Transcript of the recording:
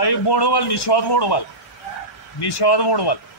वोण वाल, निषाद होण वाल, निषाद होण वाल।